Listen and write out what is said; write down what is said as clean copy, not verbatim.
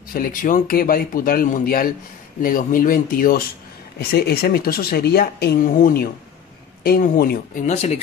Selección que va a disputar el Mundial de 2022. Ese amistoso sería en junio. En junio, en una selección.